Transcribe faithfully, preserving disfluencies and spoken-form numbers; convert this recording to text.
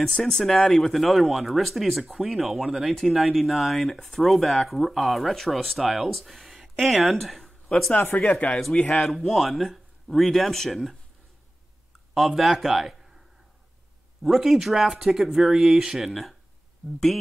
And Cincinnati with another one, Aristides Aquino, one of the nineteen ninety-nine throwback uh, retro styles. And let's not forget, guys, we had one redemption of that guy. Rookie draft ticket variation B.